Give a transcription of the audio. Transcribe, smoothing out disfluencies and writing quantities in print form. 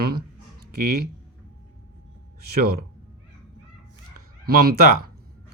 Kishore. Mamata.